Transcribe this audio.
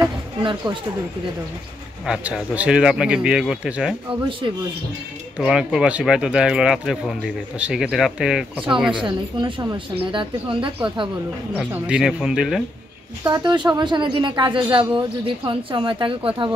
ওনার কষ্ট দূর করে দেবো। আচ্ছা, তো সে যদি আপনাকে বিয়ে করতে চায়? অবশ্যই বসবো। তো অনেক প্রবাসী ভাই তো দেখা গেলো রাত্রে ফোন দিবে, তো সেক্ষেত্রে রাতে কথা বলবে? সমস্যা নেই, কোনো সমস্যা নেই, রাতে ফোন দেখ কথা বলুক, কোনো সমস্যা আর দিনে নেই। ফোন দিলে? তাতেও সমস্যা নেই, দিনে কাজে যাব, যদি ফোন সময় তাকে কথা।